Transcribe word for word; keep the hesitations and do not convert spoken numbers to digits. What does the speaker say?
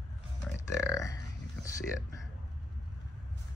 Right there, you can see it.